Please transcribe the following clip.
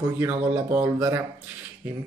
Pochino con la polvere. In